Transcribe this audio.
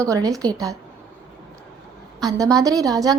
குரலில் கேட்டாள். அந்த மாதிரி ராஜாங்க.